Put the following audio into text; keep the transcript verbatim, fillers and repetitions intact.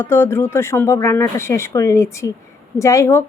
যত দ্রুত সম্ভব রান্নাটা শেষ করে নিচ্ছি। যাই হোক।